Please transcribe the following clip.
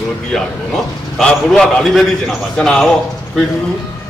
တို့သိရတယ်ပေါ့နော်။ဒါကိုတို့ကဒါလေးပဲသိချင်တာပါ။ကျွန်တော်တော့ထွေထူး။